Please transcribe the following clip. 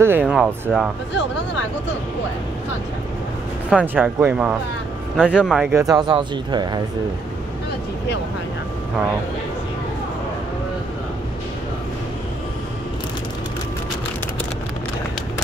这个也很好吃啊。可是我们上次买过，这很贵，算起来。算起来贵吗？对啊。那就买一个照烧鸡腿还是？那个几片我看一下。好。